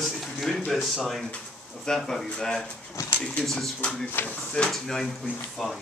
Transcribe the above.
If we do inverse sine of that value there, it gives us, what do we do there, 39.5.